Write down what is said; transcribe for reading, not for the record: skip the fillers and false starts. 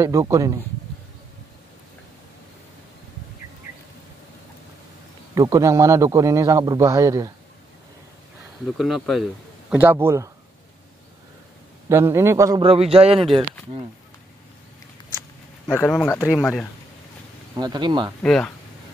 Dukun ini. Dukun yang mana dukun ini sangat berbahaya dia. Dukun apa itu? Kecabul. Dan ini pas Brawijaya nih, Dir. Mereka memang nggak terima, Dir. Nggak terima? Iya.